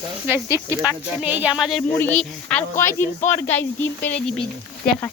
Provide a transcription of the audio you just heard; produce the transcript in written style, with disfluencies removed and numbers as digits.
Guys দেখতে পাচ্ছেন এই যে আমাদের মুরগি, আর কয়দিন পর গাইস ডিম পেড়ে দিবে দেখা।